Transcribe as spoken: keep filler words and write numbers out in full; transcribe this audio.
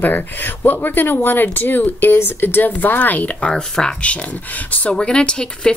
What we're gonna wanna do is divide our fraction. So we're gonna take